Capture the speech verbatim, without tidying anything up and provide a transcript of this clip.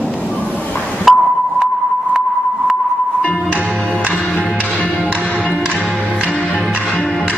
(no speech)